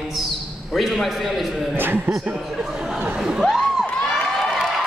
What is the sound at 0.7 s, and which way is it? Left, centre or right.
A man's voice, centre.